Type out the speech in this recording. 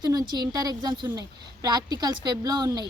నుంచి inter exams ఉన్నాయి, practicals ఫెబ్లో ఉన్నాయి.